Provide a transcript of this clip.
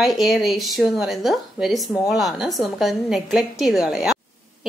A ratio എന്ന് പറയുന്നത് very small ആണ്. സോ നമുക്കതിനെ നെഗ്ലക്ട് ചെയ്ത് കളയാം.